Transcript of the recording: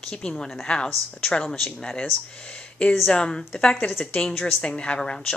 Keeping one in the house, a treadle machine that is, is the fact that it's a dangerous thing to have around children.